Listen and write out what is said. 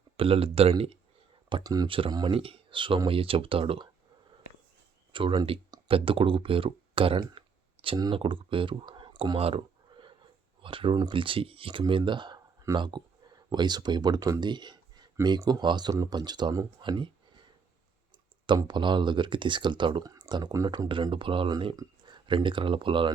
పిల్లలిద్దరిని పట్నం నుంచి రమ్మని సోమయ్య చెబుతాడు. చూడండి, పెద్ద కొడుకు పేరు కరణ్, చిన్న కొడుకు పేరు కుమారు. వారిరువురిని పిలిచి, ఇక మీద నాకు వయసు పైబడుతుంది, మీకు ఆస్తులను పంచుతాను అని తమ పొలాల దగ్గరికి తీసుకెళ్తాడు. తనకున్నటువంటి రెండు పొలాలని, 2 ఎకరాల పొలాలని.